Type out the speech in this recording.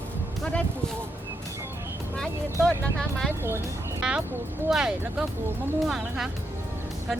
ก็ได้ปลูก ไม้ยืนต้นนะคะ ไม้ผลเท้าปลูกกล้วย แล้วก็ปลูกมะม่วงนะคะ